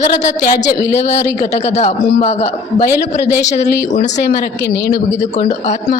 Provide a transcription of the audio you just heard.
ನಗರದ ತ್ಯಾಜ್ಯ ವಿಲೇವಾರಿ ಘಟಕದ ಮುಂಭಾಗ ಬಯಲು ಪ್ರದೇಶದಲ್ಲಿ ಹುಣಸೆ ಮರಕ್ಕೆ ನೇಣು ಬಿಗಿದುಕೊಂಡು.